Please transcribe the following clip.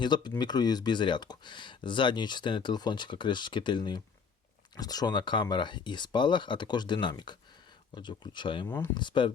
Гніздо під micro USB зарядку. З задньої частини телефончика, кришечки тильної, розташована камера і спалах, а також динамік. Отже, включаємо. Спереду.